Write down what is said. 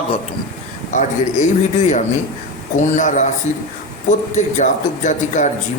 স্বাগতম। আজকের এই ভিডিওয় আমি কন্যা রাশির প্রত্যেক জাতক জাতিকার জীবন।